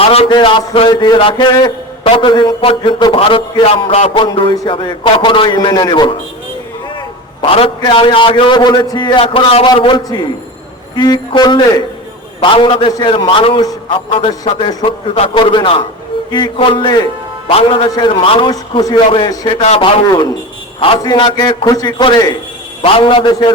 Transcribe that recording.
ভারতের আশ্রয় দিয়ে রাখে, ততদিন পর্যন্ত ভারতকে আমরা বন্ধু হিসাবে কখনোই মেনে নেব না। ভারতকে আমি আগেও বলেছি, এখন আবার বলছি, কি করলে বাংলাদেশের মানুষ আপনাদের সাথে শত্রুতা করবে না, কি করলে বাংলাদেশের মানুষ খুশি হবে সেটা ভাবুন। হাসিনাকে খুশি করে বাংলাদেশের